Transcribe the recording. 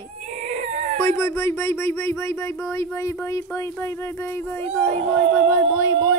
Bye bye bye bye bye bye bye bye bye bye bye bye bye bye bye bye bye bye bye bye bye.